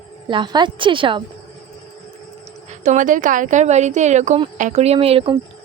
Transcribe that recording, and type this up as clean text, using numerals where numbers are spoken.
লাফাচ্ছে সব। তোমাদের কার কার বাড়িতে এরকম অ্যাকোরিয়ামে এরকম?